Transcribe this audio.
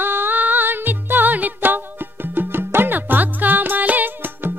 நித்தோ நித்தோ உன்னை பார்க்காமலே.